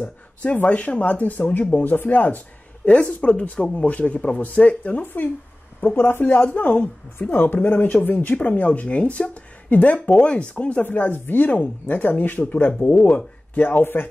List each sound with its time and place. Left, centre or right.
0.0 s speech: left
5.0 s speech: left
7.2 s speech: left
10.8 s speech: left